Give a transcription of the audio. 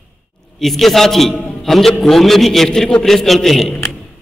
इसके साथ ही हम जब क्रोम में भी F3 को प्रेस करते हैं।